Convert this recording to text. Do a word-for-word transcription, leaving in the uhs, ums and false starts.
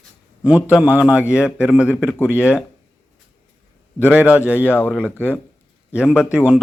மூத்த மகனாகிய பெருமதிப்பிற்குரிய துரைராஜ் ஐயா அவர்களுக்கு எண்பத்தி ஒன்று.